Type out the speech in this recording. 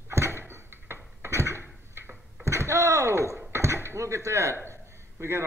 Oh, look at that. We got